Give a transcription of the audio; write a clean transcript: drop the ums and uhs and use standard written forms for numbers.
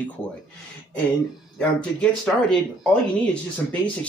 Koi. And to get started, all you need is just some basic